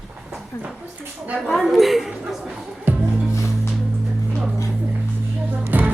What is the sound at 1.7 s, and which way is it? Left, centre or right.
Speech, centre.